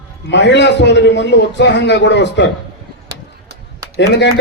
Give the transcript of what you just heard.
మహిళా సోదరిమణులు ఉత్సాహంగా కూడా వస్తారు. ఎందుకంటే.